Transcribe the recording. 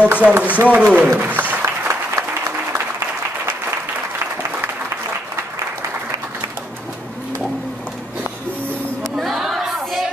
Senhoras e senhores.